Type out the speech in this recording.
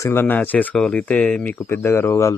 చేసుకోగలిగితే మీకు పెద్దగా రోగాలు.